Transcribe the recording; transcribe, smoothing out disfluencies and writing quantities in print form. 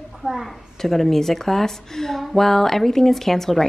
Class. To go to music class? Yeah. Well, everything is canceled right